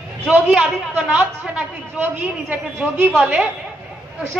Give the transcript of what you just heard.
যোগী আদিত্যনাথ, সে নাকি যোগী, নিজেকে যোগী বলে। তো সে